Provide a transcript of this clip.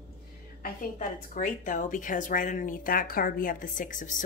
I think that it's great though, because right underneath that card we have the Six of